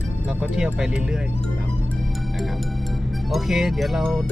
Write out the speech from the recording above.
เราก็เที่ยวไปเรื่อยๆ นะครับ โอเค เดี๋ยวเรา